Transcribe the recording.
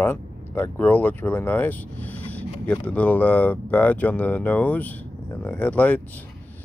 That grill looks really nice. You get the little badge on the nose and the headlights.